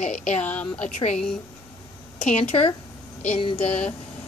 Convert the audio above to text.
I am a trained cantor in the